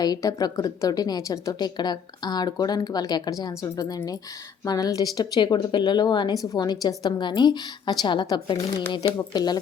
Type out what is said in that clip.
బయట ప్రకృతితోటి, నేచర్ తోటి ఇక్కడ ఆడుకోవడానికి వాళ్ళకి ఎక్కడ ఛాన్స్ ఉంటుందండి? మనల్ని డిస్టర్బ్ చేయకూడదు పిల్లలు అనేసి ఫోన్ ఇచ్చేస్తాం, కానీ అది చాలా తప్పండి. నేనైతే పిల్లలకి.